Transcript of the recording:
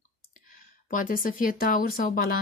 Poate să fie taur sau balanță.